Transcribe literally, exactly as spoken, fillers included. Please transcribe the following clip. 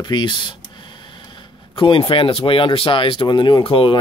Piece. Cooling fan that's way undersized when the new enclosure.